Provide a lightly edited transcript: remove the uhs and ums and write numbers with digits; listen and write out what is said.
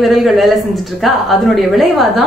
விரல்கள் வேலை செஞ்சுட்டு இருக்கா, அதனுடைய விளைவாதான்.